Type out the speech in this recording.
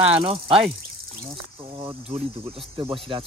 है। मस्त जोडी धुकुर जस्तै बसिरहेको।